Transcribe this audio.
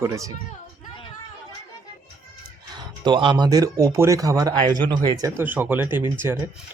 করেছে। তো আমাদের ওপরে খাবার আয়োজন হয়েছে, তো সকলে টেবিল চেয়ারে।